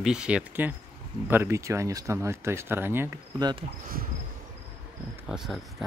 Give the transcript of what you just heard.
Беседки. Барбекю они установят в той стороне куда-то. Фасад.